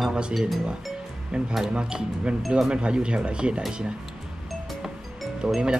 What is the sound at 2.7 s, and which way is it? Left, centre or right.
Speech, right.